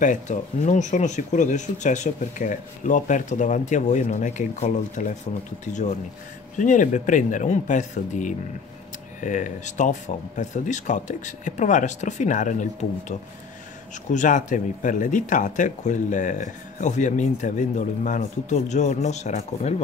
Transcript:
Ripeto, non sono sicuro del successo perché l'ho aperto davanti a voi e non è che incollo il telefono tutti i giorni. Bisognerebbe prendere un pezzo di stoffa, un pezzo di Scottex e provare a strofinare nel punto. Scusatemi per le ditate, quelle ovviamente avendolo in mano tutto il giorno sarà come il